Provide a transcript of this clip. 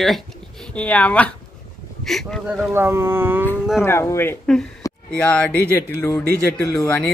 ఇక DJ Tillu DJ Tillu అని.